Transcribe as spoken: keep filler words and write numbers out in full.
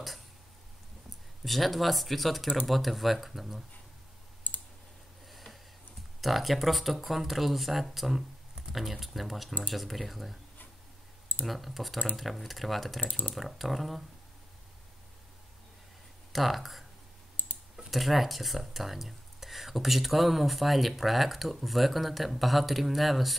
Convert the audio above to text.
Вже двадцять відсотків роботи виконано. Так, я просто Ctrl-Z. А ні, тут не можна, ми вже зберігли. Повторно треба відкривати третю лабораторну. Так. Третє завдання. У початковому файлі проекту виконати багаторівневе.